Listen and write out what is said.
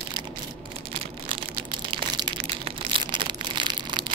(no speech)